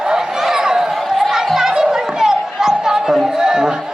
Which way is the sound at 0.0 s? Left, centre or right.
Centre.